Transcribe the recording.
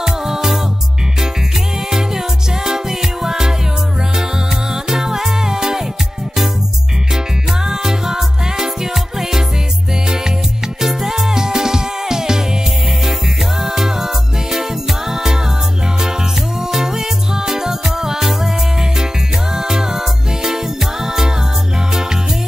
Can you tell me why you run away? My heart asks you, please stay, stay. Love me, my love. Sweetheart, don't go away. Love me, my love.